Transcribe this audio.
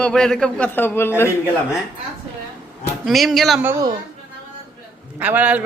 আবার এরকম কথা বললো। আমি গেলাম, হ্যাঁ। মিম গেলাম বাবু, আবার আসবে।